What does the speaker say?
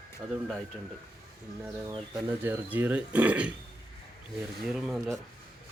അതുണ്ടായിട്ടുണ്ട്. പിന്നെ അതേപോലെ തന്നെ ജർജീറും നല്ല.